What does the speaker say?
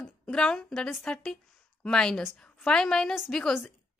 ground, that is 30 minus. Why minus? Because